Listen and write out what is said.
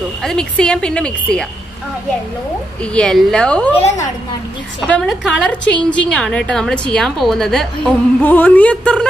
അത് മിക്സ് ചെയ്യാം, പിന്നെ മിക്സ് ചെയ്യാം. യെല്ലോ. അപ്പൊ നമ്മള് കളർ ചേഞ്ചിങ് ആണ് കേട്ടോ നമ്മൾ ചെയ്യാൻ പോകുന്നത്. ഒമ്പോ, നീ എത്ര?